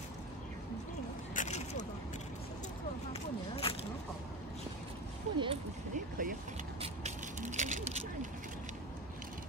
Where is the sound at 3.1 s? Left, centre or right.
Left.